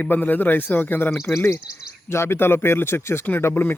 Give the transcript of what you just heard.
ఇబ్బంది లేదు. రైతు సేవా కేంద్రానికి వెళ్ళి జాబితాలో పేర్లు చెక్ చేసుకుని డబ్బులు మీ